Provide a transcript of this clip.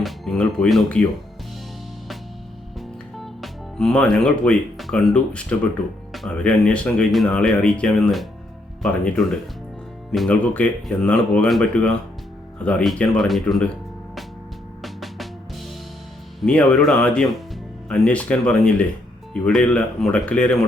നിങ്ങൾ പോയി നോക്കിയോ? ഉമ്മ, ഞങ്ങൾ പോയി കണ്ടു, ഇഷ്ടപ്പെട്ടു. അവരെ അന്വേഷണം കഴിഞ്ഞ് നാളെ അറിയിക്കാമെന്ന് പറഞ്ഞിട്ടുണ്ട്. നിങ്ങൾക്കൊക്കെ എന്നാണ് പോകാൻ പറ്റുക? അത് അറിയിക്കാൻ പറഞ്ഞിട്ടുണ്ട്. നീ അവരോട് ആദ്യം അന്വേഷിക്കാൻ പറഞ്ഞില്ലേ? ഇവിടെയുള്ള മുടക്കലേറെ.